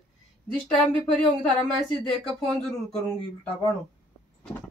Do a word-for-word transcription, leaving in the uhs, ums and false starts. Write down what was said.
जिस टाइम भी फ्री होंगी थारा मैसेज देख के फोन जरूर करूंगी बेटा बाणो।